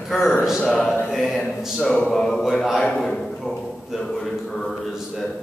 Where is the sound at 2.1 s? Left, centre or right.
Centre.